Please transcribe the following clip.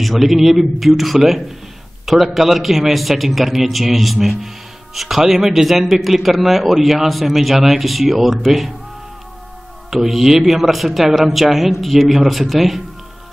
हुआ, लेकिन ये भी ब्यूटीफुल है। थोड़ा कलर की हमें सेटिंग करनी है चेंज इसमें। खाली हमें डिज़ाइन पे क्लिक करना है और यहाँ से हमें जाना है किसी और पे। तो ये भी हम रख सकते हैं अगर हम चाहें, ये भी हम रख सकते हैं।